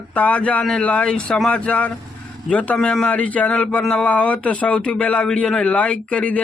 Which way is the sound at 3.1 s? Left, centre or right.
Left.